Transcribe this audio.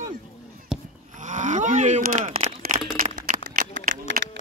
Ah, goeie jongen.